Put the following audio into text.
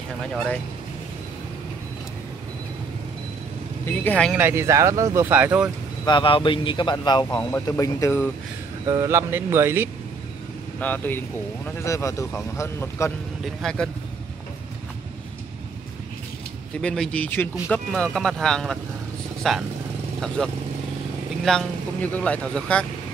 Hàng lá nhỏ đây. Thì những cái hành này thì giá nó vừa phải thôi. Và vào bình thì các bạn vào khoảng từ bình từ 5 đến 10 lít. Nó tùy từng củ, nó sẽ rơi vào từ khoảng hơn 1 cân đến 2 cân. Thì bên mình thì chuyên cung cấp các mặt hàng là sản thảo dược, đinh lăng cũng như các loại thảo dược khác.